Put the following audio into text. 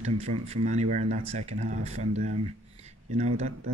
From anywhere in that second half, and you know that.